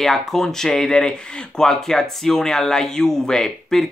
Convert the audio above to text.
E a concedere qualche azione alla Juve.